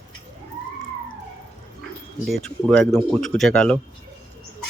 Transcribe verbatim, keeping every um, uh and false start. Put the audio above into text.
লেজ পুরো একদম কুচকুচে কালো।